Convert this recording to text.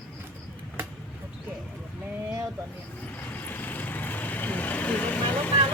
เขาแก่หมดแล้วตอนนี้ ขี่ลงมาลงมา